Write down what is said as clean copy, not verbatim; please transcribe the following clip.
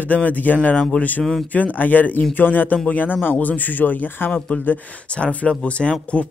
Deganlar ham bo'lishi mumkin. Agar imkoniyatim bo'lganda, men o'zim shu joyga hamma pulni sarflab bo'lsa ham qo'yib.